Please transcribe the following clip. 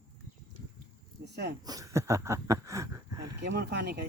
বুঝছেন? কেমন পানি খাই।